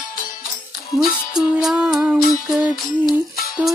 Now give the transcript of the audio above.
मुस्कुराऊं कभी तो।